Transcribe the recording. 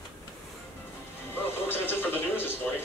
Well, folks, that's it for the news this morning.